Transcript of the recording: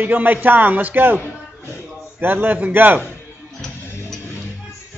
You're going to make time. Let's go. Deadlift and go.